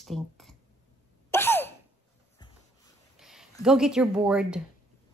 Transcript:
Stink. Go get your board.